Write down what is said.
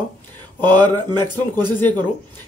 और मैक्सिमम कोशिश ये करो।